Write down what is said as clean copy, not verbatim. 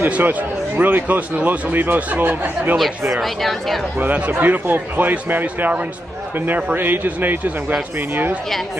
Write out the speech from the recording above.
So it's really close to the Los Olivos little village there. Right downtown. Well, that's a beautiful place. Maddie's Tavern's been there for ages and ages. I'm glad it's being used. Yes.